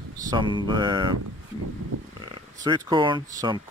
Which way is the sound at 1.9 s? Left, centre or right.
Right.